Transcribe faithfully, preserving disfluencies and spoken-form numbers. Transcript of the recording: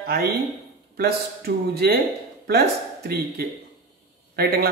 I plus two j plus three k, ரைட்டுங்களா?